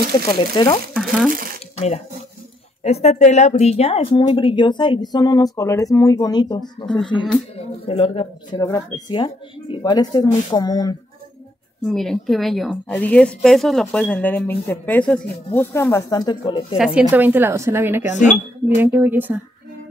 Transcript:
Este coletero. Ajá. Mira. Esta tela brilla, es muy brillosa y son unos colores muy bonitos. No sé si se logra apreciar. Igual este es muy común. Miren, qué bello. A 10 pesos lo puedes vender en 20 pesos y buscan bastante el coletero. O sea, 120 la docena viene quedando. Sí. Miren qué belleza.